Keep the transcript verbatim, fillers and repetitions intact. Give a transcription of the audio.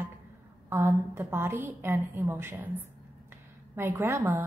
On the body and emotions. My grandma.